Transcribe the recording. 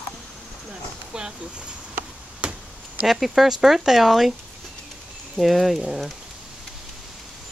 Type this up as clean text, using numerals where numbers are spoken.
Happy first birthday, Ollie. Yeah.